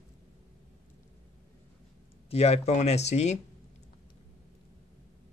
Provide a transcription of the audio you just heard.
The iPhone SE.